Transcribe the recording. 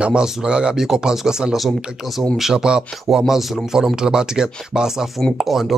AmaZulu akakabikho phantsi kwesandla somqeqeshi omsha phaa waMaZulu, umfana omdala. Bathi ke basafuna uqonda.